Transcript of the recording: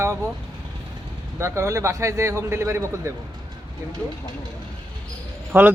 খাওয়াবো, দরকার হলে বাসায় যেয়ে হোম ডেলিভারি বকুল দেবো, কিন্তু ফলো।